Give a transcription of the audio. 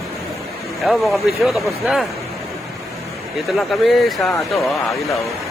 Ayan mga kabisyo, tapos na. Dito lang kami sa ito, oh, Agila oh.